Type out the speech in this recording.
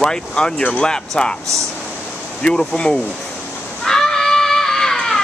Right on your laptops. Beautiful move.